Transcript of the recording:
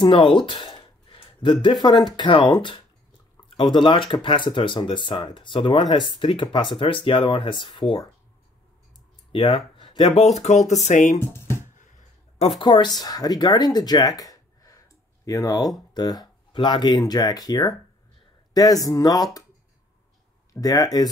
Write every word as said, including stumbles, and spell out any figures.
Note the different count of the large capacitors on this side. So the one has three capacitors, the other one has four. Yeah, they're both called the same. Of course, regarding the jack, you know, the plug-in jack here, there's not, there is